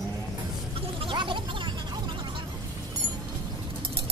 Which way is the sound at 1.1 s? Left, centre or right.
Right.